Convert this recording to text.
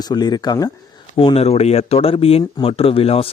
சொல்லியிருக்காங்க. ஓனருடைய தொடர்பு எண் மற்றும் விலாசம்.